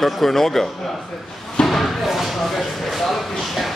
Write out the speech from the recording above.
Kako je noga?